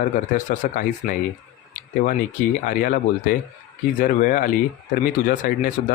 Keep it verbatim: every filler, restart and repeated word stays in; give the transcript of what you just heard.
करतेस तसं काहीच नाही. तेव्हा निकी आर्याला बोलते की जर वेळ आली तर मी तुझ्या साईडने सुद्धा.